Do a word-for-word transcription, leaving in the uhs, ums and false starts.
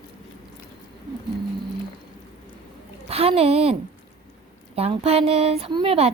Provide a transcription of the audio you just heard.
음, 파는, 양파는 선물 받.